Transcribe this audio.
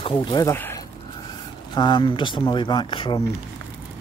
Cold weather. I'm just on my way back from